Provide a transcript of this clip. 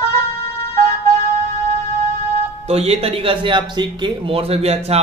तो ये तरीका से आप सीख के मोर से भी अच्छा।